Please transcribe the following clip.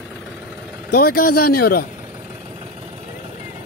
तपाईँ कहाँ जाने हो र?